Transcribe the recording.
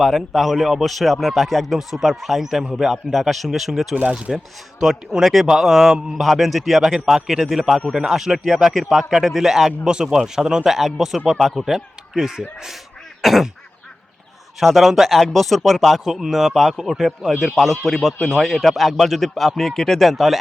পারেন, তাহলে অবশ্যই আপনার পাখি একদম super flying time হবে, আপনি ডাকার সঙ্গে সঙ্গে চলে আসবে। তো অনেকে ভাবেন যে টিয়া পাখির পাক কেটে দিলে পাক ওঠে না। আসলে টিয়া পাখির পাক কেটে দিলে এক বছর পর, সাধারণত এক বছর পর পাক ওঠে। কী হয়েছে? সাধারণত এক বছর পর পাক ওঠে, এদের পালক পরিবর্তন হয়। এটা একবার যদি আপনি কেটে দেন তাহলে।